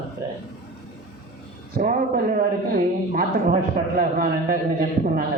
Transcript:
అభిప్రాయం. సోమపల్లి వారికి మాతృభాష పట్ల అభిమానం ఇందాక నేను చెప్పుకున్నాను.